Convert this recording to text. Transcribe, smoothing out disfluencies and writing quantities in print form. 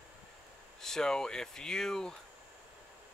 So if you